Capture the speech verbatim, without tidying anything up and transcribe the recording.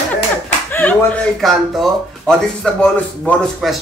You want Encanto? Oh, this is the bonus bonus question.